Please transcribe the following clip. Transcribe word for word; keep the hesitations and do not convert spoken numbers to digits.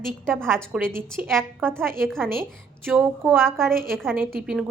দিকটা ভাঁজ করে দিচ্ছি। এক কথা এখানে চৌকো আকারে এখানে টিফিনগুলো।